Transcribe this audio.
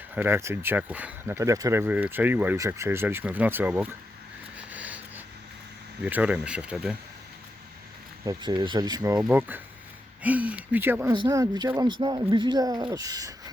Reakcja dzieciaków. Natalia wczoraj wyczaiła już, jak przejeżdżaliśmy w nocy obok. Wieczorem jeszcze wtedy. Jak przejeżdżaliśmy obok. Widziałam znak, Village.